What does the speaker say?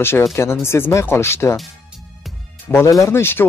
Olishayotganini sezmay qolishdi. Bolalarni ishga.